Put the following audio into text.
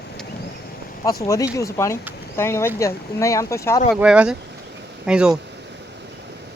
પાછું વધી ગયું છે પાણી. 3 વાગ્યા નહીં, આમ તો 4 વાગવા આવ્યા છે. અહીં જો.